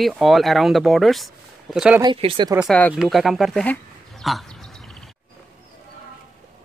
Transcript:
All around the borders. तो चलो भाई फिर से थोड़ा सा ग्लू का काम करते हैं। हाँ।